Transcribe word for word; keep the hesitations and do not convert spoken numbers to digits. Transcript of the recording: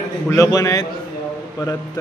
फुलं पण आहेत परत.